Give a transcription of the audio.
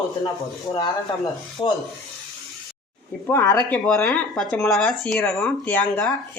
ஊற்றுனா போதும். ஒரு அரை டம்ளர் போதும். இப்போ அரைக்க போகிறேன். பச்சை மிளகா, சீரகம், தேங்காய்.